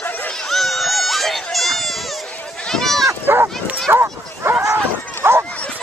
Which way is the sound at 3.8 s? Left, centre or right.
Right.